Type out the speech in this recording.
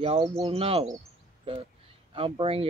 Y'all will know. I'll bring you.